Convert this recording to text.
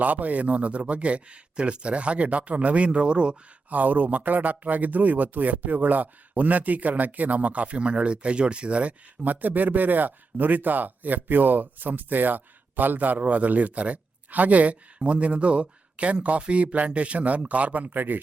ಲಾಭ ಏನು ಅನ್ನೋದ್ರ ಬಗ್ಗೆ ತಿಳಿಸ್ತಾರೆ. ಹಾಗೆ ಡಾಕ್ಟರ್ ನವೀನ್ ರವರು, ಅವರು ಮಕ್ಕಳ ಡಾಕ್ಟರ್ ಆಗಿದ್ದರು, ಇವತ್ತು FPOಗಳ ಉನ್ನತೀಕರಣಕ್ಕೆ ನಮ್ಮ ಕಾಫಿ ಮಂಡಳಿ ಕೈ ಜೋಡಿಸಿದ್ದಾರೆ. ಮತ್ತೆ ಬೇರೆ ಬೇರೆ ನುರಿತ FPO ಸಂಸ್ಥೆಯ ಪಾಲ್ದಾರರು ಅದರಲ್ಲಿರ್ತಾರೆ. ಹಾಗೆ ಮುಂದಿನದು, can coffee plantation earn carbon credit?